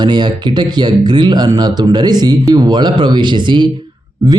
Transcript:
ಮನೆಯ ಕಿಟಕಿಯ ಗ್ರಿಲ್ ಅನ್ನ ತುಂಡರಿಸಿ ಒಳ ಪ್ರವೇಶಿಸಿ.